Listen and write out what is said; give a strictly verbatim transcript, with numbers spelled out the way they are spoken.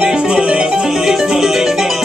Club, club, club.